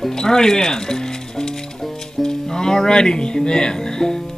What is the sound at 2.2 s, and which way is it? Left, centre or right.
Music, left.